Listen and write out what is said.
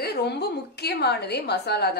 ரொம்ப முக்கியமானதே மசாலா தான்.